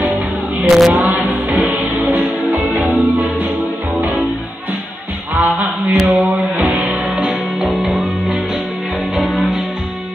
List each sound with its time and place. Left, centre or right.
0.7 s a sound: centre
0.9 s music: right
5.3 s music: right
6.9 s music: right
7.2 s music: centre
9.1 s music: centre